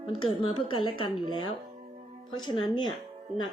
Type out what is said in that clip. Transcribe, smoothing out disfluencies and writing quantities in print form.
มันเกิดมาเพื่อกันและกันอยู่แล้ว เพราะฉะนั้นเนี่ยหนัก